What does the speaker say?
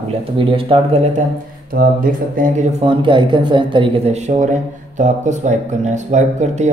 भूलें। तो video start कर लेते हैं। तो आप देख सकते हैं कि जो फ़ोन के आइकन्स हैं इस तरीके से शो हो रहे हैं, तो आपको स्वाइप करना है। स्वाइप करते ही।